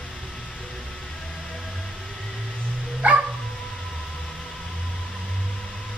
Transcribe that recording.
(no speech)